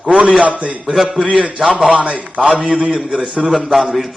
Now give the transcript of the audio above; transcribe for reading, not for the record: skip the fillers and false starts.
கோலியாத்தை, மிகப்பெரிய ஜாம்பவானை தாவீது என்கிற சிறுவன் தான் வீழ்த்தி.